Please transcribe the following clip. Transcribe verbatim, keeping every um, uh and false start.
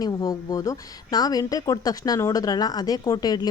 ನೀವು ಹೋಗ್ಬೋದು. ನಾವು ಎಂಟ್ರಿ ಕೊಟ್ಟ ತಕ್ಷಣ ನೋಡಿದ್ರಲ್ಲ, ಅದೇ ಕೋಟೆ ಇಡ್ಲಿ.